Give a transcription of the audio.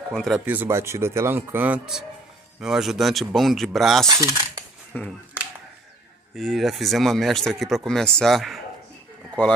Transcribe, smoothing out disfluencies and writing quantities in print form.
Contrapiso batido até lá no canto. Meu ajudante bom de braço. E já fizemos uma mestra aqui para começar a colar.